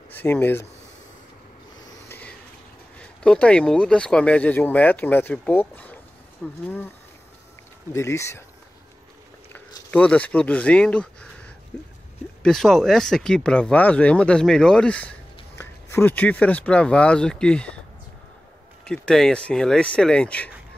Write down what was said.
Sim mesmo. Então tá aí, mudas com a média de 1 metro, um metro e pouco. Delícia. Todas produzindo. Pessoal, essa aqui para vaso é uma das melhores frutíferas para vaso que tem, assim, ela é excelente.